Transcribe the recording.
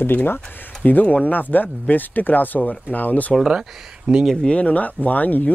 பார்த்தீங்கன்னா இது one of the best cross over. நான் வந்து சொல்கிறேன், நீங்கள் வேணும்னா வாங்கி.